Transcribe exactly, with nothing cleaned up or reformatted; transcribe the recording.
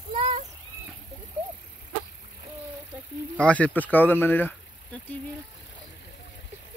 Ah, sí, hay pescado de manera.